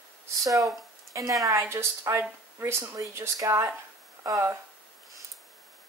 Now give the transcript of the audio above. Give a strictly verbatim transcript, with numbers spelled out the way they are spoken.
So, and then I just, I recently just got uh,